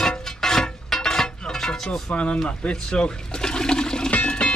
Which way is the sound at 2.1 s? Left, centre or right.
Left.